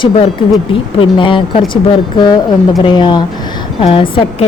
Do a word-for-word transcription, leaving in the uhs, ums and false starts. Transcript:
പേർക്ക് കിട്ടി. പിന്നെ കുറച്ച് പേർക്ക് എന്താ പറയുക, സെക്കൻഡ്.